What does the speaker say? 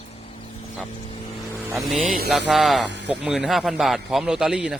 ครับ อันนี้ราคา 65,000 บาท พร้อมโรตารี่นะ